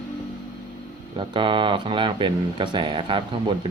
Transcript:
แล้วก็ข้างล่างเป็นกระแสครับ ข้างบนเป็น